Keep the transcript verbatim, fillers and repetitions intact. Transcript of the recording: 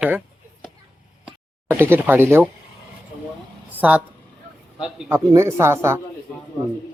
Ticket फाडी लेव. सात आपने सहा सहा. हम्म.